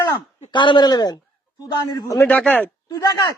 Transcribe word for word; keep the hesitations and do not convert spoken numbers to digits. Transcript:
কারে মেরে নেবেন? সুদানির। আপনি ডাকাত। তুই ডাকাত।